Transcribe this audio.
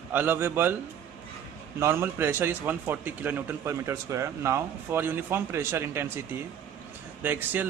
Allowable normal pressure is 140 kilonewton per meter square. Now for uniform pressure intensity, the axial